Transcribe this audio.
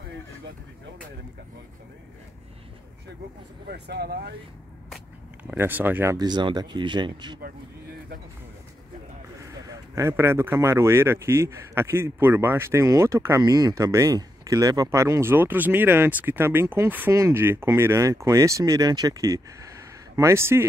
Ele gosta de religião, né? Ele é muito católico também. Chegou, começou a conversar lá e... Olha só já a visão daqui, gente. É a Praia do Camaroeiro aqui. Aqui por baixo tem um outro caminho também que leva para uns outros mirantes, que também confunde com esse mirante aqui. Mas se